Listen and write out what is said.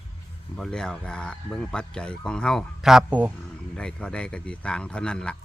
บ่แล้วก็เบิ่งปัจจัยของเฮา ครับปู่ ได้เท่าใดก็สิสร้างเท่านั้นล่ะ